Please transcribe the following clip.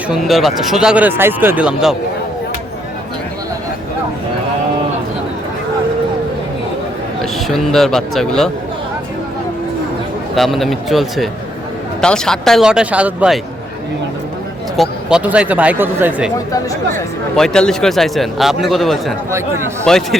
সুন্দর বাচ্চা, সোজা করে সাইজ করে দিলাম, যাও। বেশ সুন্দর বাচ্চাগুলো, দামাদামি চলছে। তাহলে 60টায় লটে সাদত ভাই কত চাইছে ভাই? কত চাইছে? 45 করে চাইছেন। আর আপনি কত বলছেন? 35।